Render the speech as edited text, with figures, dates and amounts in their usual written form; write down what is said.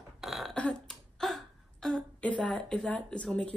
If that is gonna make you